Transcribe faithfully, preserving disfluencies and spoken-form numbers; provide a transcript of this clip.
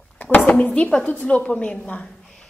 Ko se mi zdi pa tudi zelo pomembna.